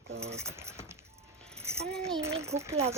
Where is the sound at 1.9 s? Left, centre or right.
Centre.